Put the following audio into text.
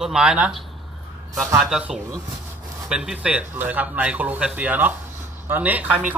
ต้นไม้นะ ราคาจะสูง เป็นพิเศษเลยครับในโคโลแคเซียเนาะตอนนี้ใครมี